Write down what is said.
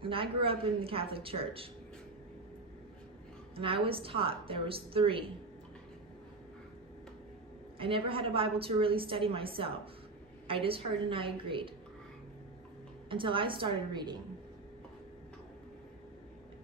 And I grew up in the Catholic Church. And I was taught there was three. I never had a Bible to really study myself. I just heard and I agreed. Until I started reading.